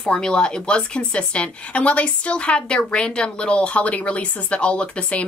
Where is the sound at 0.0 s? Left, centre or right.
Centre.